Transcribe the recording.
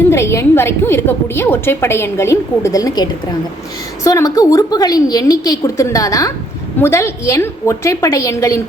எண் வரைக்கும் இருக்கக்கூடிய ஒற்றைப்படை எண்களின் கூடுதல்னு கேட்டிருக்கிறாங்க. ஸோ நமக்கு உறுப்புகளின் எண்ணிக்கை கொடுத்திருந்தாதான் முதல் எண் ஒற்றைப்படை எண்களின்.